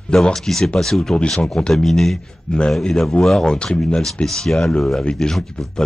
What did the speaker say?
D'avoir ce qui s'est passé autour du sang contaminé, et d'avoir un tribunal spécial avec des gens qui peuvent pas.